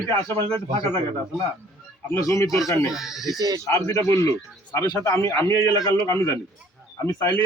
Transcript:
আশেপাশে যে ফাঁকা জায়গাটা আছে না, আপনার জমির দরকার নেই। স্যার যেটা বললো, স্যারের সাথে আমি এই এলাকার লোক, আমি জানি, আমি চাইলে।